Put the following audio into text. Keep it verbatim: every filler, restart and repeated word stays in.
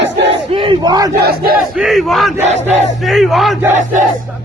We want justice. We want justice. We want justice.